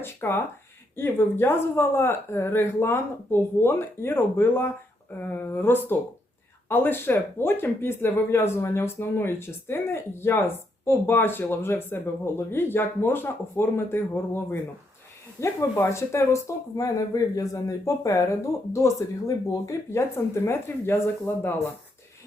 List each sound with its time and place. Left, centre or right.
0.0 s speech: left